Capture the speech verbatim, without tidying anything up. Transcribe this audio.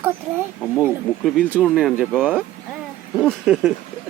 అమ్మో, ముక్కులు పీల్చుకున్నాయి అని చెప్పావా?